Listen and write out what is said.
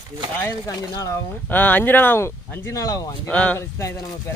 இது காயதுக்கு 5 நாள் ஆகும். 5 நாள் ஆகும். 5 நாள் ஆகும். 5 நாள் கழிச்சு தான் இதை நம்ம.